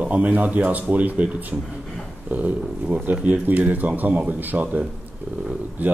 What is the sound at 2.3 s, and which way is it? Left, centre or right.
Speech, right.